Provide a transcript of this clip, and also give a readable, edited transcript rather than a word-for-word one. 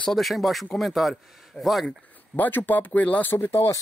Só deixar embaixo um comentário. Wagner, bate o papo com ele lá sobre tal assunto.